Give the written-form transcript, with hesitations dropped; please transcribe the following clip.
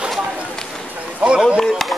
Hold it.